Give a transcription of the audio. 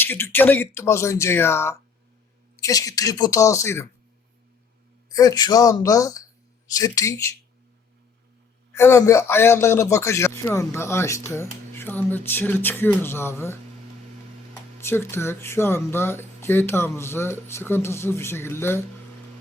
Keşke dükkana gittim az önce ya. Keşke tripod alsaydım. Evet, şu anda setting. Hemen bir ayarlarına bakacağım. Şu anda açtı. Şu anda dışarı çıkıyoruz abi. Çıktık. Şu anda GTA'mızı sıkıntısız bir şekilde.